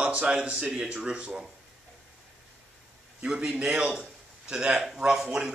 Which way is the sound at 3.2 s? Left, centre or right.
Centre.